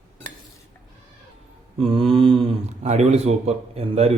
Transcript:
അടിപൊളി, സൂപ്പർ. എന്താ.